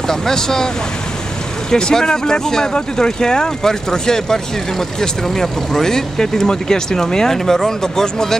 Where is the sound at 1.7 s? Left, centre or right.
Centre.